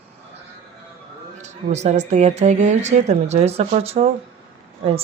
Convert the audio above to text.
બહુ સરસ તૈયાર થઈ ગયું છે, તમે જોઈ શકો છો.